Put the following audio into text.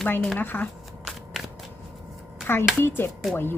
ใบหนึ่งนะคะ ใครที่เจ็บป่วยอยู่